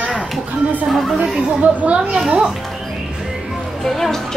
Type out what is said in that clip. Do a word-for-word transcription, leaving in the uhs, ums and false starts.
Bukan masalah pelit, Ibu bawa pulang ya, Bu. Kayaknya harus.